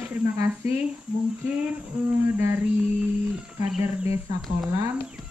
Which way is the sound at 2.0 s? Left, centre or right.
Right.